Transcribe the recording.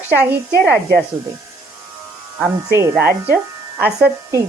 शाहीचे राज्य असू दे. आमचे राज्य असत्य.